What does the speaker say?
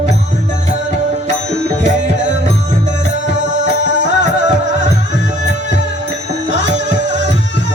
खेळ मांडला.